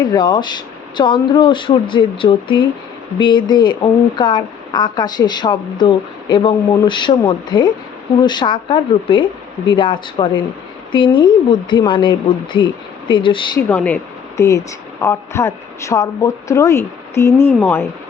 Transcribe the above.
রস, চন্দ্র ও সূর্যের জ্যোতি, বেদে ওঙ্কার, আকাশে শব্দ এবং মনুষ্য মধ্যে পুরুষাকার রূপে বিরাজ করেন। তিনিই বুদ্ধিমানের বুদ্ধি, তেজস্বীগণের তেজ, অর্থাৎ সর্বত্রই তিনিময়।